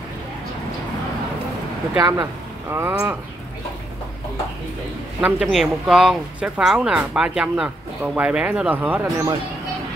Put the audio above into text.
Cam nè. Đó. 500.000 một con, xét pháo nè, 300 nè, còn vài bé nữa là hết anh em ơi.